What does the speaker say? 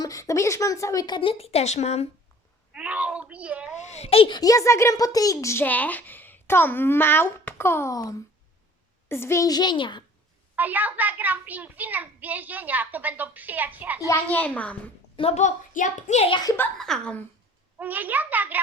No bo już mam cały karnet i też mam. No wiem. Ej, ja zagram po tej grze tą małpką z więzienia. A ja zagram pingwinem z więzienia, to będą przyjaciele. Ja nie mam. No bo ja... Nie, ja chyba mam. Nie, ja zagram.